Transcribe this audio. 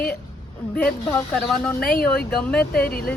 ભેદભાવ કરવાનો નહીં હોય ગમે તે.